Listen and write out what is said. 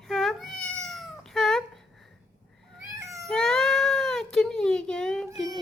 ครับ ครับ กินอีกกิน